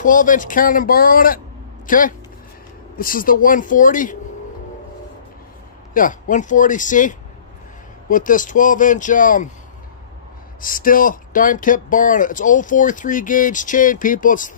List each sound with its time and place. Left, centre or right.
0.0 s speech: left
5.9 s speech: left
10.6 s speech: left